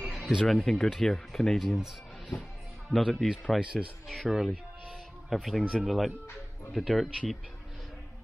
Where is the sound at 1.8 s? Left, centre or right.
Centre.